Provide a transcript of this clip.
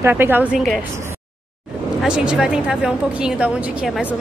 Pra pegar os ingressos. A gente vai tentar ver um pouquinho da onde que é mais ou